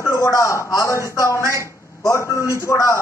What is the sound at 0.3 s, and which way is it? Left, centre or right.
A man's voice, left.